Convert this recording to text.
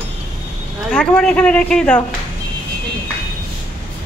একবার এখানে রেখেই দাও।